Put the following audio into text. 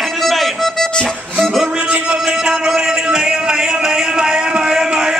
And his mayor. A real Chief of McDonald and his mayor, mayor, mayor, mayor, mayor, mayor.